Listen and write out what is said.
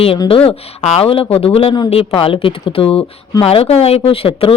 ఉండు ఆవుల పొదుగుల నుండి పాలు పితుకుతూ, మరొక వైపు శత్రు.